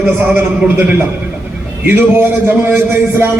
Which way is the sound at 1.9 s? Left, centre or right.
Right.